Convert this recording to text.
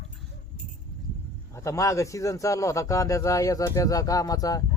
आता माग सीझन चालला होता कांद्याचा, याचा त्याचा कामाचा.